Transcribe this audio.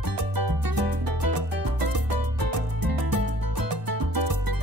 (no speech)